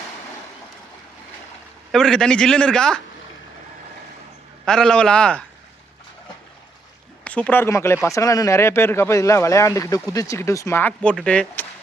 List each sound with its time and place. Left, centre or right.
1.9 s a man's voice: centre
4.6 s a man's voice: centre
7.3 s speech: centre